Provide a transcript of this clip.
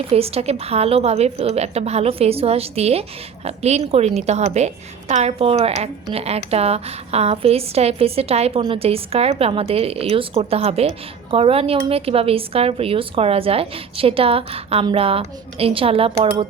ফেসটাকে ভালোভাবে একটা ভালো ফেস ওয়াশ দিয়ে ক্লিন করে নিতে হবে। তারপর একটা ফেসের টাইপ অনুযায়ী স্ক্রাব আমাদের ইউজ করতে হবে। ঘরোয়া নিয়মে কীভাবে স্ক্রাব ইউজ করা যায় সেটা আমরা ইনশাল্লাহ পরবর্তী।